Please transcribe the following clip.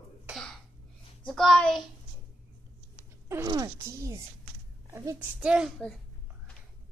Zakari. Oh, jeez. I've been staring with.